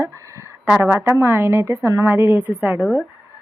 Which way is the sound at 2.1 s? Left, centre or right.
Right.